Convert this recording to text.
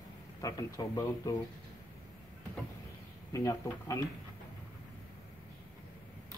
Kita akan coba untuk menyatukan.